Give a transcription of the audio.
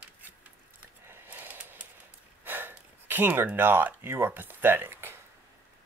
King or not, you are pathetic.